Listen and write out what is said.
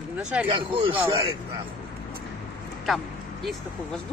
На шарике. Какой шарик, нахуй? Там есть такой воздушный.